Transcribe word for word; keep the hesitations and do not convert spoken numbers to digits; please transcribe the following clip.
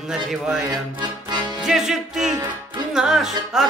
Напевая. Где же ты, наш?